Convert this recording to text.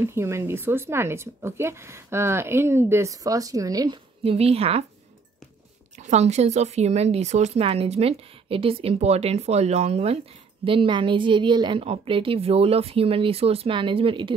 Human resource management. Okay, in this first unit we have functions of human resource management. It is important for long one. Then managerial and operative role of human resource management. It is